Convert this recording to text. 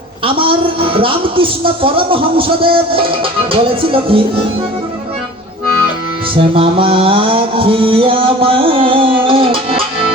আমার রামকৃষ্ণ পরমহংসদেব বলেছিল কি, সে মামা কি আমার।